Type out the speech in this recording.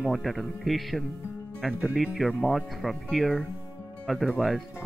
Mod data location and delete your mods from here. Otherwise,